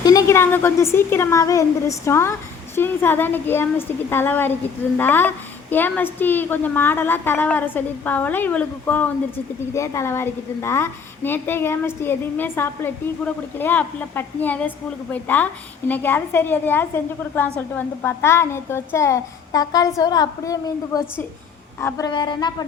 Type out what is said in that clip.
இன்றைக்கி நாங்கள் கொஞ்சம் சீக்கிரமாகவே எந்திரிச்சிட்டோம். ஸ்ரீனிசா தான் இன்றைக்கி ஏமஸ்டிக்கு தலை வாரிக்கிட்டு இருந்தா. ஏமஸ்டி கொஞ்சம் மாடலாக தலை வார சொல்லியிருப்பாவல, இவளுக்கு கோவம் வந்துருச்சு, திட்டிக்கிட்டே தலை வாரிக்கிட்டு இருந்தா. நேற்றே ஹேமஸ்டி எதுவுமே சாப்பிடல, டீ கூட குடிக்கலையா, அப்படில பட்னியாகவே ஸ்கூலுக்கு போயிட்டா. இன்றைக்காவது சரி எதையாவது செஞ்சு கொடுக்கலாம்னு சொல்லிட்டு வந்து பார்த்தா நேற்று வச்ச தக்காளி சோறு அப்படியே மீந்து போச்சு. அப்புறம் வேறு என்ன.